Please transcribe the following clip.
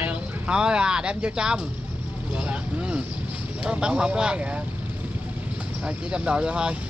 Thôi à, đem vô trong. Ừ. Có tấm hộp đó. Rồi chỉ đem đồ vô thôi.